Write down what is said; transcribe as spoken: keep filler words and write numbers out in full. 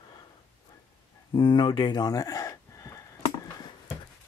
No date on it.